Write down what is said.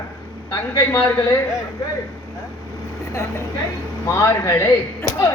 தங்கைமார்களே, தங்கை மார்களே.